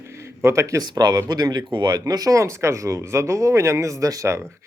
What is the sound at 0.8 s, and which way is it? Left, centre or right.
Speech, right.